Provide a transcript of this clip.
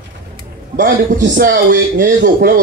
Mba ndi ku kisaawe ngenza okulaba.